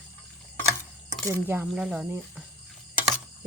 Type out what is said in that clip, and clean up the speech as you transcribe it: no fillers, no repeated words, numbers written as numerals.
เป็นยำแล้วเหรอเนี่ย